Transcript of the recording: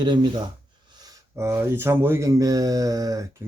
입니다. 2차 모의경매.